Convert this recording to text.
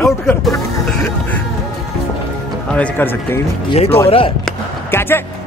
Out कर दो। हाँ वैसे कर सकते हैं, यही तो हो रहा है। कैच है।